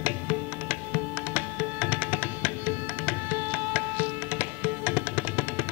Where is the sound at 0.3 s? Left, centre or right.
Right.